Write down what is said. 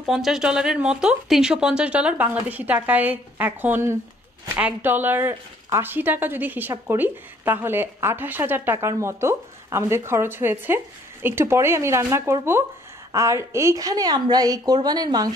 $50 মতো, $350 বাংলাদেশি টাকায় এখন $1 80 টাকা যদি হিসাব করি তাহলে 28,000 টাকার মতো আমাদের খরচ হয়েছে। একটু পরেই আমি রান্না করব। আর এইখানে আমরা এই কোরবানের মাংস।